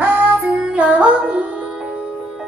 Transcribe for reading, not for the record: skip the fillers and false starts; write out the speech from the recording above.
ますように。